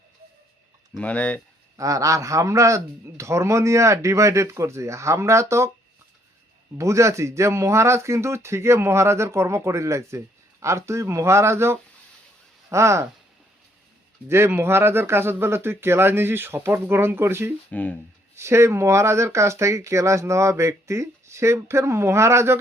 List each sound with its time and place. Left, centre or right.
0.9 s speech: left
1.7 s a man's voice: right
6.7 s speech: right
14.3 s speech: right
17.7 s speech: left
18.3 s speech: right